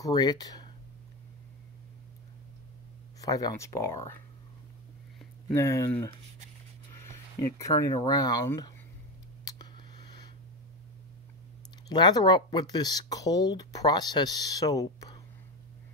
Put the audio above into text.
Grit 5-ounce bar. And then you turn it around. Lather up with this cold processed soap.